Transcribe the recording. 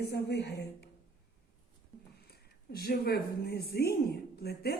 Березовий гриб. Живе в низині, плете.